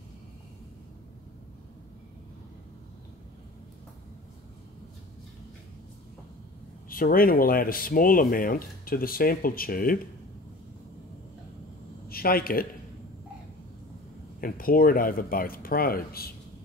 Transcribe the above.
Sereina will add a small amount to the sample tube, shake it, and pour it over both probes.